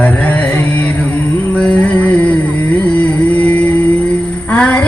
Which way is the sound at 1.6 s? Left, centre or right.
Centre.